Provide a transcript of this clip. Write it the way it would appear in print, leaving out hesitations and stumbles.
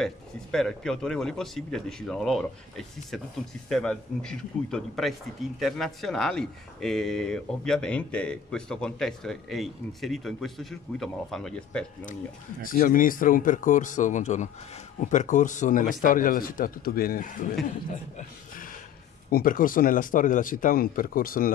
Si spera il più autorevoli possibile, decidono loro. Esiste tutto un sistema, un circuito di prestiti internazionali e ovviamente questo contesto è inserito in questo circuito, ma lo fanno gli esperti, non io. Signor Ministro, un percorso, buongiorno, un percorso nella storia della città, tutto bene, tutto bene. Un percorso nella storia della città, un percorso nella